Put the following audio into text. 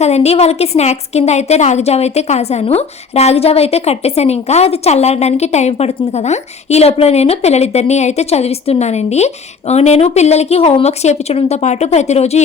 కదండి, వాళ్ళకి స్నాక్స్ కింద అయితే రాగిజావ అయితే కాసాను. రాగిజావ అయితే కట్టేశాను. ఇంకా అది చల్లారడానికి టైం పడుతుంది కదా. ఈ లోపల నేను పిల్లలిద్దరిని అయితే చదివిస్తున్నానండి. నేను పిల్లలకి హోంవర్క్ చేయించడంతో పాటు ప్రతిరోజు